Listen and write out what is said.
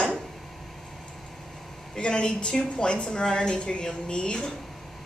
You're going to need 2 points. I'm going to run underneath here. You'll need